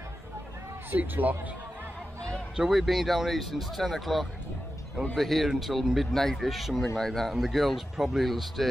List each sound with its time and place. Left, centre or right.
0.9 s speech: right
2.5 s speech: centre